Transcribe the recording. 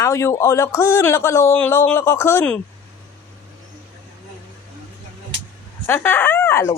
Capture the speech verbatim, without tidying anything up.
เอาอยู่เอาแล้วขึ้นแล้วก็ลงลงแล้วก็ขึ้น ฮ่าฮ่าลง